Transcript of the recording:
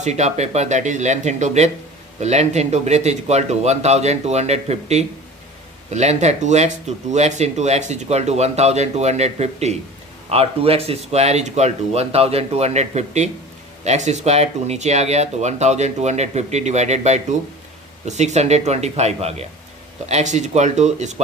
Sheet of paper that is length into breadth. तो length into breadth is equal to 1250। तो length है 2x, तो 2x into x is equal to 1250 और 2x square is equal to 1250। X square 2 नीचे आ गया तो 1250 divided by 2 तो 625 आ गया। तो x is equal to square।